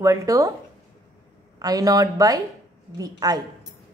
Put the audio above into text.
Equal to I naught by VI.